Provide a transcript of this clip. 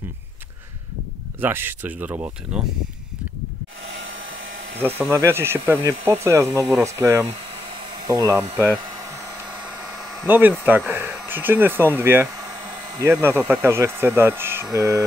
Zaś coś do roboty, no. Zastanawiacie się pewnie, po co ja znowu rozklejam tą lampę. No więc tak, przyczyny są dwie. Jedna to taka, że chcę dać